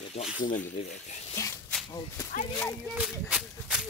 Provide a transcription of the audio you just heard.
Yeah, don't zoom in, leave it right there. Okay, are you ready to take a